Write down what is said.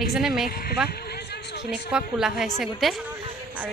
দেখিছেনে মেঘ সোপা কেনেকুৱা ক'লা হৈ আছে গোটেই। আৰু।